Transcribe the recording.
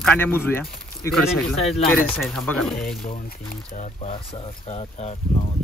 कांड्या मोजूया इकडे साईडला. पेऱ्यांची size लांब आहे. पेऱ्याची साईज हा बघा. 1, 2, 3, 4, 5, 6, 7, 8, 9.